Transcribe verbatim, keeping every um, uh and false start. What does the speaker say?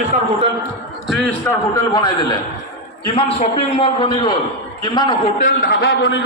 Star hotel, three star hotel বনাই দিলে। কিমান শ্বপিং মল বনি গ'ল, কিমান হোটেল ধাবা বনি।